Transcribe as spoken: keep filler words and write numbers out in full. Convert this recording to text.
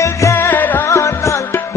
गैरां नाल।